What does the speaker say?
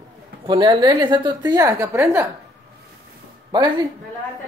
Pone a Leslie a hacer tortillas, que aprenda. ¿Va, Leslie?